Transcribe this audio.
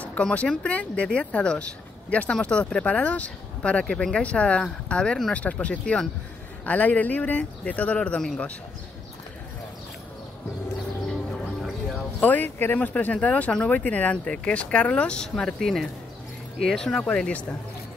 Como siempre, de 10 a 2. Ya estamos todos preparados para que vengáis a ver nuestra exposición al aire libre de todos los domingos. Hoy queremos presentaros al nuevo itinerante, que es Carlos Martínez, y es un acuarelista.